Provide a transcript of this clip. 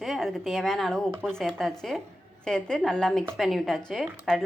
அதுக்கு தேவையான அளவு உப்பும் சேர்த்தாச்சு. சேர்த்து நல்லா மிக்ஸ் பண்ணி விட்டாச்சு. கடலை.